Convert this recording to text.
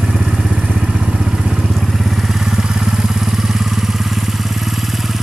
(no speech)